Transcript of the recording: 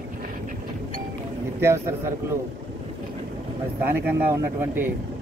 నిత్యావసర సరుకులు మరి స్థానికంగా ఉన్నటువంటి